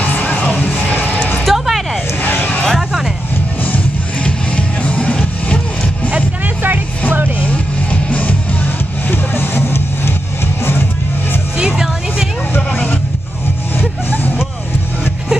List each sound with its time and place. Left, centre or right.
0.0 s music: left
0.9 s a sound: left
1.4 s a sound: centre
2.2 s a sound: left
4.2 s music: left
7.1 s music: right
7.4 s music: left
9.1 s music: left
11.6 s music: centre
13.7 s vehicle: left